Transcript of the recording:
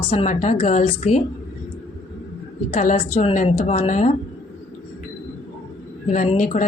అనమాట గర్ల్స్కి. ఈ కలర్స్ చూడండి ఎంత బాగున్నాయో. ఇవన్నీ కూడా.